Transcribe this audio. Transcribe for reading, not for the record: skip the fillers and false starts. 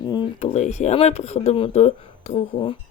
плейсі. А ми переходимо до другого.